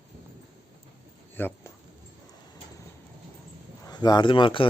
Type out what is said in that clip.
Yapma. Verdim arkadaşlar.